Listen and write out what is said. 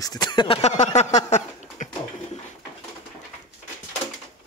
Joo.